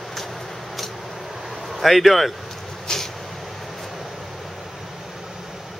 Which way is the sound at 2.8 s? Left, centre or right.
Centre.